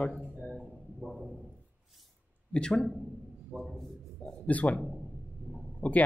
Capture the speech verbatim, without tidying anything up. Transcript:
Which one? This one. Okay.